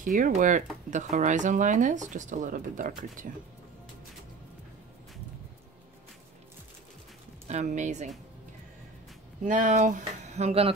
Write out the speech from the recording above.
Here where the horizon line is, just a little bit darker too. Amazing. Now I'm gonna